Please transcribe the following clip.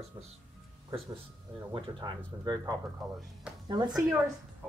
Christmas, you know, winter time. It's been very popular colors. Now let's see yours.